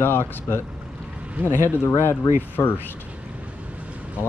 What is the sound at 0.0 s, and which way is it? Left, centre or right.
Speech, left.